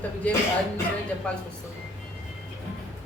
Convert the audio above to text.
విజయం సాధించారని చెప్పాల్సి వస్తుంది.